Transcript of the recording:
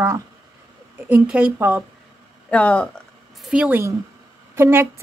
In K-pop, feeling connected.